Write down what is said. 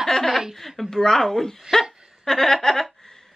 Me. Brown.